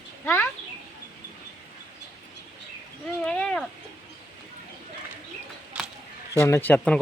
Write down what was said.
చూడండి, చెత్తను.